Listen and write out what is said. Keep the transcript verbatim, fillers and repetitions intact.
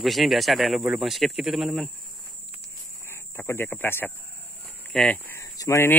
Ini biasa ada yang lubang-lubang sedikit gitu teman-teman. Takut dia kepleset. Oke, cuman ini.